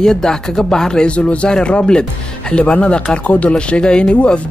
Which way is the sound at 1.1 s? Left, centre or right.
Left.